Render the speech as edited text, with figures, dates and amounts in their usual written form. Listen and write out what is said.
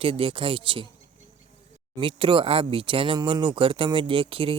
દેખાય છે. મિત્રો, આ બીજા નંબરનું ઘર તમે દેખી રહ્યા.